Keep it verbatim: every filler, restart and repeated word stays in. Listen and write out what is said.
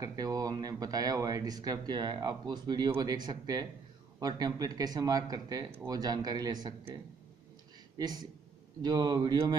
करते हैं वो हमने बताया हुआ है, डिस्क्राइब किया है। आप उस वीडियो को देख सकते हैं और टेम्पलेट कैसे मार्क करते हैं वो जानकारी ले सकते हैं। इस जो वीडियो में।